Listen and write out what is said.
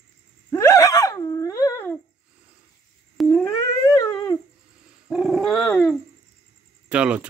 چلو۔